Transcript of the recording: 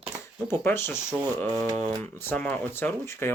Ну, по-перше, що сама оця ручка, я